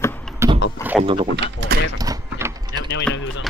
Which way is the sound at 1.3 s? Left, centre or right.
Right.